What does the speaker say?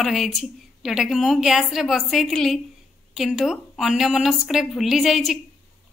ହେଇଛି, ଯେଉଁଟାକି ମୁଁ ଗ୍ୟାସ୍ରେ ବସେଇଥିଲି, କିନ୍ତୁ ଅନ୍ୟମନସ୍କରେ ଭୁଲି ଯାଇଛି।